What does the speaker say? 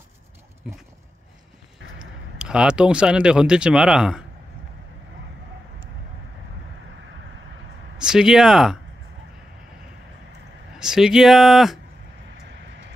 아, 똥 싸는데 건들지 마라. 슬기야, 슬기야.